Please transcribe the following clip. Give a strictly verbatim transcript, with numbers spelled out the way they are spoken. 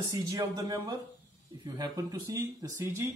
C G of the member, if you happen to see the C G.